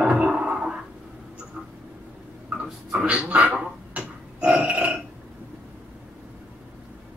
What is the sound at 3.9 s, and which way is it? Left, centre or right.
Burping, right.